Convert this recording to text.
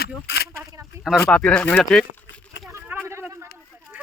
আমরা এখন পাহাড় থেকে নেমে যাচ্ছি।